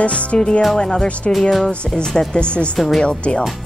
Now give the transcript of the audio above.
This studio and other studios is that this is the real deal.